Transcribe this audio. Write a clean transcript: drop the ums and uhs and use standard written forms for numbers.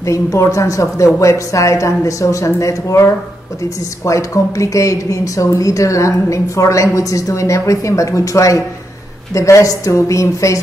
The importance of the website and the social network, but it is quite complicated being so little and in four languages doing everything, but we try the best to be in Facebook.